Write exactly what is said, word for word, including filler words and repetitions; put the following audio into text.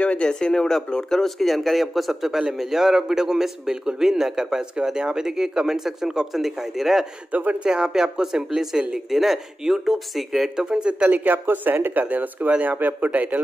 जैसे ही video upload करूँ उसकी जानकारी आपको सबसे पहले मिल जाए और आप वीडियो को मिस बिल्कुल भी ना कर पाए। उसके बाद यहाँ पे देखिए कमेंट सेक्शन का ऑप्शन दिखाई दे रहा है, तो फ्रेंड्स यहाँ पे आपको सिंपली से लिख देना है यूट्यूब सीक्रेट। तो फ्रेंड्स इतना लिख के आपको सेंड कर देना। उसके बाद यहाँ पे आपको टाइटल।